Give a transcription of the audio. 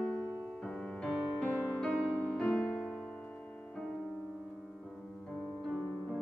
(no speech)